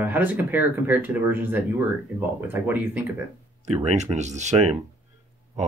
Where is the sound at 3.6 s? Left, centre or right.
Right.